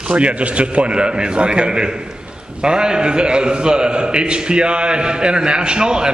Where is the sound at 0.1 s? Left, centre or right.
Right.